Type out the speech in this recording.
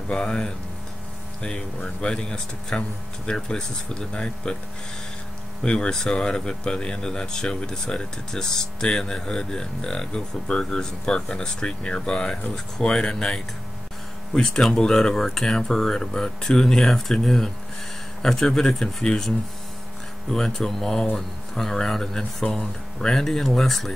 By, and they were inviting us to come to their places for the night, but we were so out of it by the end of that show we decided to just stay in the hood and go for burgers and park on a street nearby. It was quite a night. We stumbled out of our camper at about 2 in the afternoon. After a bit of confusion, we went to a mall and hung around and then phoned Randy and Leslie.